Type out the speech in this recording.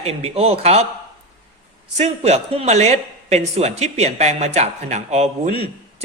เอ็มบริโอครับ ซึ่งเปลือกหุ้มเมล็ดเป็นส่วนที่เปลี่ยนแปลงมาจากผนังออวุล